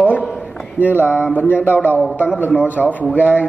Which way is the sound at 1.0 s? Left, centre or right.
Right.